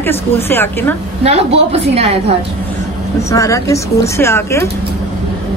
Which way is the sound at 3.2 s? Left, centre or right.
Centre.